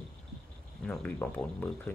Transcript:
នោះដូចបងប្អូនមើលឃើញ។